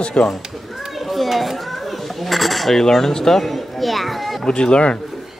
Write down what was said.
It's going? Good. Are you learning stuff? Yeah. What'd you learn?